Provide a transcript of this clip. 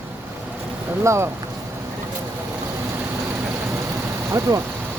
எல்லாம் வரும். அனுப்புவோம்.